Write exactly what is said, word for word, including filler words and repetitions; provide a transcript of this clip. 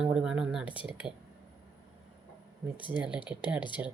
കൂടി വേണം ഒന്ന് അടിച്ചെടുക്കാൻ. മിക്സി ജാറിലേക്കിട്ട് അടിച്ചെടുക്കുക.